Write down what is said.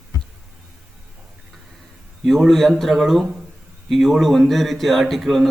ಏಳು ಯಂತ್ರಗಳು, ಈ ಏಳು ಒಂದೇ ರೀತಿಯ ಆಟಿಕೆಗಳನ್ನು.